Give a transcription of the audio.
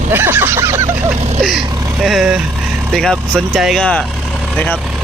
เออนี่ครับสนใจก็นะครับ